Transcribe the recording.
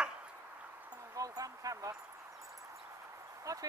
Come on, Wolf and camera. Hi,